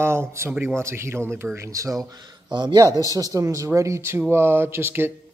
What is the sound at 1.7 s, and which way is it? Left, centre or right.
Speech, right.